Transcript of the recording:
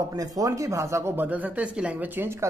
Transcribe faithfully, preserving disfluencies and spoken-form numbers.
अपने फ़ोन की भाषा को बदल सकते हैं, इसकी लैंग्वेज चेंज कर।